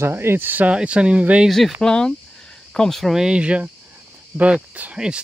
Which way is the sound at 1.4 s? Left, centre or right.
Centre.